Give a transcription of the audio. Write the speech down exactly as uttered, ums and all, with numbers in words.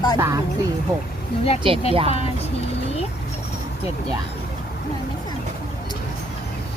สามสี่หก หนูอยากกิน เจ็ดอย่าง เป็นปลาชีส เจ็ดอย่าง ทำไมไม่สั่ง